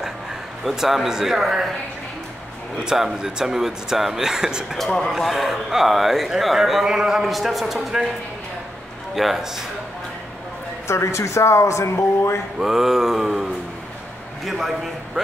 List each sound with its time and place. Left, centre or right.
0.7 s speech: centre
2.8 s speech: centre
4.7 s speech: centre
5.1 s speech: centre
9.1 s speech: centre
10.9 s speech: left
12.5 s a man's voice: centre